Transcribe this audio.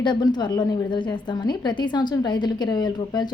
డబ్బును త్వరలోనే విడుదల చేస్తామని, ప్రతి సంవత్సరం రైతులకు 20,000 రూపాయలు.